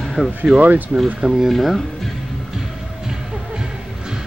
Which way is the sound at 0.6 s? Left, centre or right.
Right.